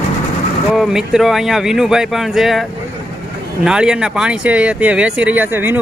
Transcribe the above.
તો મિત્રો, અહીંયા વિનુભાઈ પણ જે નાળિયેરના પાણી છે તે વેચી રહ્યા છે. વિનુ.